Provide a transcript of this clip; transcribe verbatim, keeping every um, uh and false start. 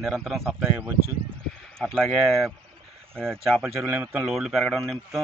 నిరంతరం సప్లై ఇవ్వచ్చు. అట్లాగే చేపల చెరువుల నిమిత్తం లోడ్లు పెరగడం నిమిత్తం.